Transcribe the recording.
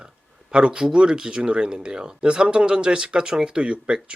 바로 구글을 기준으로 했는데요. 삼성전자의 시가총액도 600조.